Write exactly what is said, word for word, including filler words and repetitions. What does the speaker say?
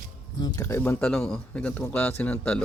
Hmm, kakaibang talong oh. May ganitong klase ng talong.